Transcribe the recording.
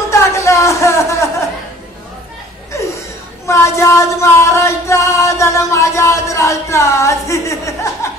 टाकलं. माझ्या आज महाराष्ट्रात आणि माझ्या आज राष्ट्रात.